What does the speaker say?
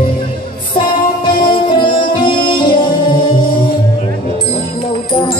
សល់ពេលគ្រឿងនិយាយនៅចាំ។